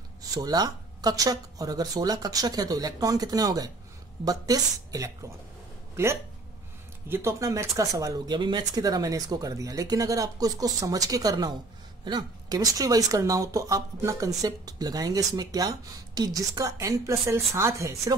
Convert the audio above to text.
16 कक्षक। और अगर 16 कक्षक है तो इलेक्ट्रॉन कितने हो गए? 32 इलेक्ट्रॉन। क्लियर? ये तो अपना मैथ्स का सवाल हो गया, अभी मैथ्स की तरह मैंने इसको कर दिया, लेकिन अगर आपको इसको समझ के करना हो, है ना, केमिस्ट्री वाइज करना हो, तो आप अपना कंसेप्ट लगाएंगे इसमें क्या कि जिसका N plus L 7 है, सिर्फ।